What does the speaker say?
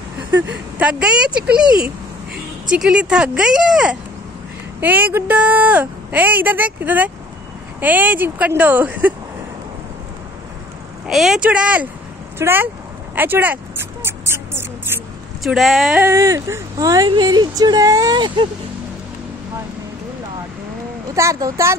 थक गई है चिकली, चिकली थक गई है। ए गुड्डू, ए इधर देख, इधर देख, ए जिपकंडो, ए चुड़ैल, चुड़ैल, ए चुड़ैल, चुड़ैल, हाय मेरी चुड़ैल। उतार दो, उतार।